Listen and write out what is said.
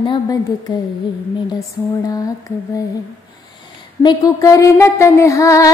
ना बंद कर मेरा सोना अकबर, मेको कर न तन्हा।